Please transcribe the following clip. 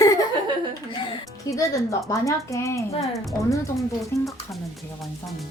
기대된다. 만약에 네. 어느 정도 생각하면 돼요, 완성인?